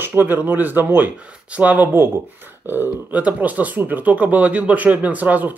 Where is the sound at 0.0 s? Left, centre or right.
Right.